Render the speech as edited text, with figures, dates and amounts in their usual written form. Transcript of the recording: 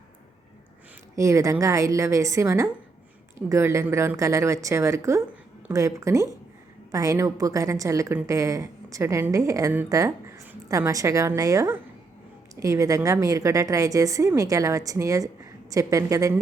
ఈ విధంగా ఆయిల్లో వేసి మనం golden brown colour వచ్చే వరకు వేపుకుని పైన ఉప్పు కారం చల్లుకుంటే చూడండి ఎంత తమాషాగా ఉన్నాయో. ఈ విధంగా మీరు కూడా ట్రై చేసి మీకు ఎలా వచ్చినాయో చెప్పాను కదండి.